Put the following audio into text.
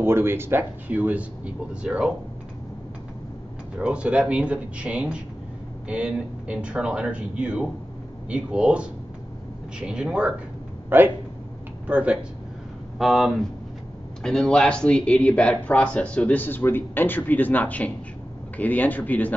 What do we expect? Q is equal to 0. 0. So that means that the change in internal energy U equals the change in work, right? Perfect. And then lastly, adiabatic process. So this is where the entropy does not change. Okay, the entropy does not